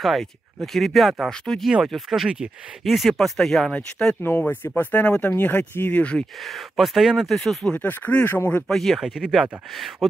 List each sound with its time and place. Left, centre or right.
0.0 s speech: centre
4.2 s speech: left
6.4 s speech: centre
7.3 s speech: centre
7.8 s speech: left
8.6 s speech: centre